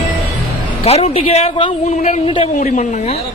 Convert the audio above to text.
Karur ticket ஏறக்கூடாது, 3 மணி நேரம் நின்றுட்டே போக முடியுமான்னாங்க.